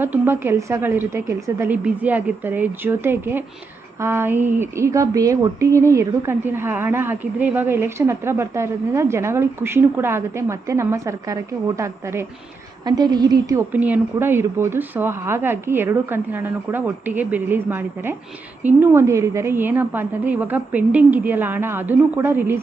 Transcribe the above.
ತುಂಬ ಕೆಲಸಗಳಿರುತ್ತೆ, ಕೆಲಸದಲ್ಲಿ ಬ್ಯುಸಿ ಆಗಿರ್ತಾರೆ. ಜೊತೆಗೆ ಈಗ ಒಟ್ಟಿಗೆ ಎರಡು ಕಂತಿನ ಹಣ ಹಾಕಿದರೆ ಇವಾಗ ಎಲೆಕ್ಷನ್ ಹತ್ರ ಬರ್ತಾ ಇರೋದ್ರಿಂದ ಜನಗಳಿಗೆ ಖುಷಿನೂ ಕೂಡ ಆಗುತ್ತೆ, ಮತ್ತು ನಮ್ಮ ಸರ್ಕಾರಕ್ಕೆ ಓಟ್ ಹಾಕ್ತಾರೆ ಅಂತೇಳಿ ಈ ರೀತಿ ಒಪಿನಿಯನ್ ಕೂಡ ಇರ್ಬೋದು. ಸೊ ಹಾಗಾಗಿ ಎರಡು ಕಂತಿನ ಹಣನೂ ಕೂಡ ಒಟ್ಟಿಗೆ ರಿಲೀಸ್ ಮಾಡಿದ್ದಾರೆ. ಇನ್ನೂ ಒಂದು ಹೇಳಿದ್ದಾರೆ, ಏನಪ್ಪ ಅಂತಂದರೆ ಇವಾಗ ಪೆಂಡಿಂಗ್ ಇದೆಯಲ್ಲ ಹಣ, ಅದನ್ನು ಕೂಡ ರಿಲೀಸ್.